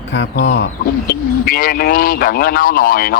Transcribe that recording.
ครับพ่อ ปีหนึ่งก็เงินเอาหน่อยเนา